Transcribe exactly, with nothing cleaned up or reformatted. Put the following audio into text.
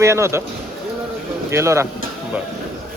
बियाणं होतं? येलोरा. बरं.